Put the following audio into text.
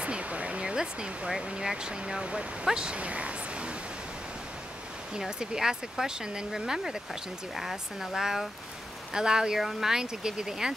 Listening for it, and you're listening for it when you actually know what question you're asking. You know, so if you ask a question, then remember the questions you ask and allow your own mind to give you the answer.